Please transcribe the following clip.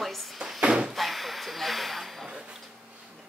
Always thankful to know that I'm loved.